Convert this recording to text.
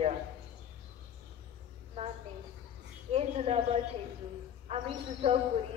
मागणें. हे दुलाबा जेजू, आमी तुजो कुरीस.